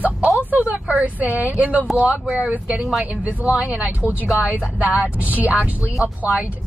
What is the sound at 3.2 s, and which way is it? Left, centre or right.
Speech, right.